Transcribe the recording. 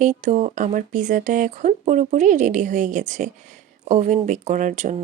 এই তো আমার পিৎজাটা এখন পুরোপুরি রেডি হয়ে গেছে ওভেন বেক করার জন্য।